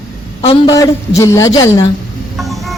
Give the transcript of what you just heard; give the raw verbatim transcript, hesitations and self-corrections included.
अंबड, जिल्हा जालना.